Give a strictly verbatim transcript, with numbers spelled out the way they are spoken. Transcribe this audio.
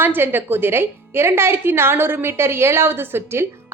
என்ற குதிரை இரண்டாயிரத்தி நானூறு மீட்டர் ஏழாவது சுற்றில்.